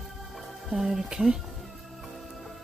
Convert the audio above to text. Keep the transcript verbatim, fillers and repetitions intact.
자, 이렇게.